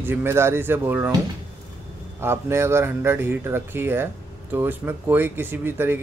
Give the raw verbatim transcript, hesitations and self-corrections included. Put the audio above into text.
जिम्मेदारी से बोल रहा हूँ, आपने अगर हंड्रेड हीट रखी है तो इसमें कोई किसी भी तरीके।